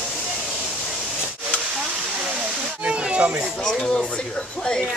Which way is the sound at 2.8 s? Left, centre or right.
Right.